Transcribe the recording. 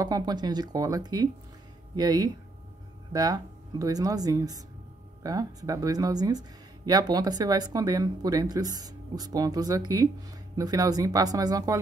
Coloca uma pontinha de cola aqui e aí dá dois nozinhos, tá? Você dá dois nozinhos e a ponta você vai escondendo por entre os pontos aqui. No finalzinho passa mais uma colinha.